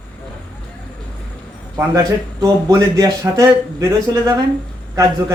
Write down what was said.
পাঙ্গাসের টোপ বলে দেওয়ার সাথে বেরোয় চলে যাবেন। কার্যকারী।